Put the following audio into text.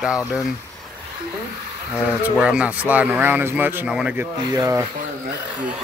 Dialed in to where I'm not sliding around as much, and I want to get the